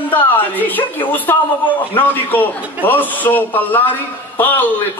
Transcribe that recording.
Ci sciugghiu u stomacu? No, dico, posso pallari? Palli,